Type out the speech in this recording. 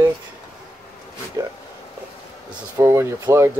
You got, this is for when you're plugged